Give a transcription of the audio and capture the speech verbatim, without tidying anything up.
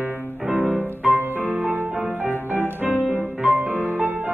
(no speech)